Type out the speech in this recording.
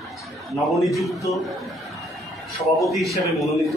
নবনিযুক্ত সভাপতি হিসেবে মনোনীত।